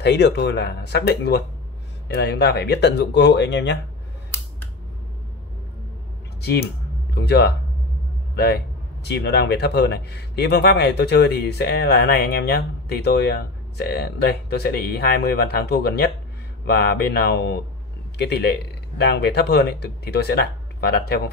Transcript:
Thấy được thôi là xác định luôn. Nên là chúng ta phải biết tận dụng cơ hội anh em nhé. Chim, đúng chưa? Đây, chim nó đang về thấp hơn này. Thì phương pháp này tôi chơi thì sẽ là thế này anh em nhé. Thì tôi sẽ đây, tôi sẽ để ý 20 ván thắng thua gần nhất, và bên nào cái tỷ lệ đang về thấp hơn ấy, thì tôi sẽ đặt và đặt theo phương